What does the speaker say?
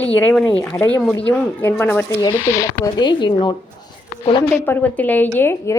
இறைவனை அடைய முடியும் என்பனவற்றை எடுத்து விளக்குவதே இந்நூல். குழந்தை பருவத்திலேயே.